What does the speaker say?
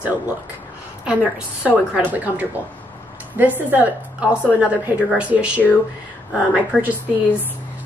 Still look. And they're so incredibly comfortable. This is also another Pedro Garcia shoe. I purchased these.